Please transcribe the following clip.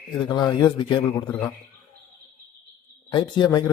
இதுக்கெல்லாம் USB cable கொடுத்துருக்கான். Type சியா micro.